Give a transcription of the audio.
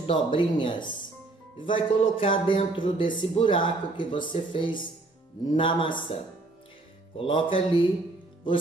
Dobrinhas e vai colocar dentro desse buraco que você fez na maçã. Coloca ali.